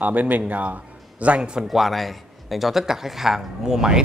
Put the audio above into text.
Bên mình dành phần quà này dành cho tất cả khách hàng mua máy.